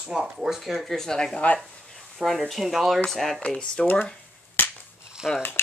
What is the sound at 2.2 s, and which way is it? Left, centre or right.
Speech, right.